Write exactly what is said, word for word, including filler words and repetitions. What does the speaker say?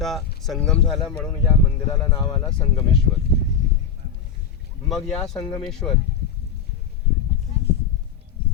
संगम झाला म्हणून या मंदिराला नाव आला संगमेश्वर. मग या संगमेश्वर.